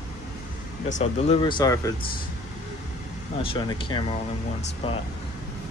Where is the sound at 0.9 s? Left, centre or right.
Centre.